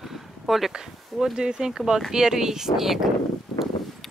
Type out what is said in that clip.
Олег, what do you think about первый снег?